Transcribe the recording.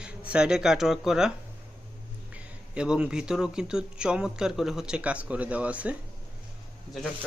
সাইডে কাটওয়ার্ক করা এবং ভিতরেও কিন্তু চমৎকার করে হচ্ছে কাজ করে দেওয়া আছে। যেটা।